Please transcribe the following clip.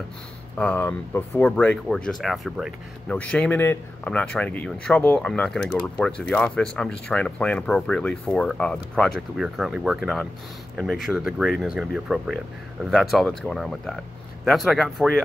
before break or just after break. No shame in it. I'm not trying to get you in trouble. I'm not going to go report it to the office. I'm just trying to plan appropriately for the project that we are currently working on and make sure that the grading is going to be appropriate. That's all that's going on with that. That's what I got for you.